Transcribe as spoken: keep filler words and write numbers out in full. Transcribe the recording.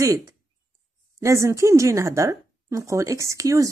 زيد لازم كي نجي نهضر نقول excuse.